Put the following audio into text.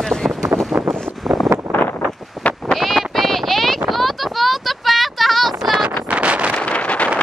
1 B, 1 grote volte paard de hals laten.